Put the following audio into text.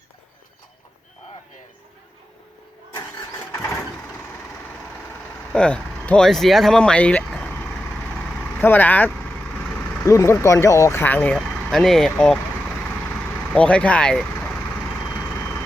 เออท่อไอเสียทำมาใหม่อีกแหละ ธรรมดา รุ่นก่อนๆจะออกข้างนี่ครับ อันนี้ออกคล้ายๆ